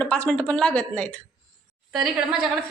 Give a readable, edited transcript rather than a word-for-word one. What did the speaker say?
5 मिनटं पण लागत नाहीत. तर इकडे माझ्याकडे.